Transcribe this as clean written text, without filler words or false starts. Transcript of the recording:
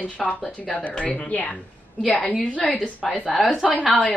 And chocolate together, right? Mm-hmm. Yeah. Yeah, and usually I despise that. I was telling Hallie,